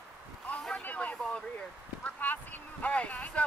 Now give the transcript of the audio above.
And you can put your ball over here. We're passing and moving. All right, so.